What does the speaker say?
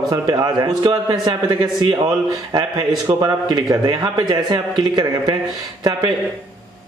Option पे आ जाए। उसके बाद फ्रेंड्स यहाँ पे देखिए see all app है, इसके ऊपर आप क्लिक कर दें। यहाँ पे जैसे आप क्लिक करेंगे फ्रेंड्स तो यहाँ पे।